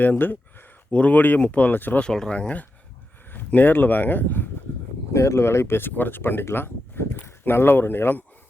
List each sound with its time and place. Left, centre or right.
0.0 s speech: left
2.0 s speech: centre
3.3 s speech: left
5.1 s speech: left